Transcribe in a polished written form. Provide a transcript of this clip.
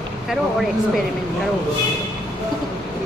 करो और एक्सपेरिमेंट करो।